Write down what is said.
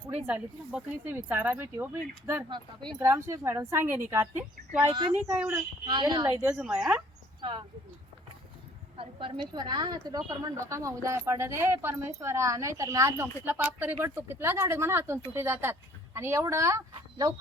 पुढे चालली तुला बकरीचे विचारा भेटी हो बहीण धर. हा का बहीण? ग्रामसेवक मॅडम सांगे नाही का ते तू ऐक नाही का एवढं? येणं लय देजो माया हा. अरे परमेश्वरा, तू लवकर म्हण डोका मग उद्या पड रे परमेश्वरा, नाही तर मी आज लोक कितला पाप करी पडतो, कितला झाडे म्हणा हातून तुटी जातात आणि एवढं लवकर.